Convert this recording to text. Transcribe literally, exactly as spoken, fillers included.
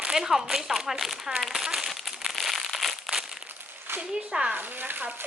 เป็นของปี สองพันสิบห้า นะคะ ชิ้นที่ สาม นะคะ